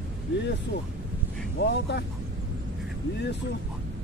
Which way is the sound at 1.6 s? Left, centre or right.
Left.